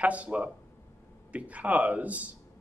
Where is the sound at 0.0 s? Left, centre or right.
Centre.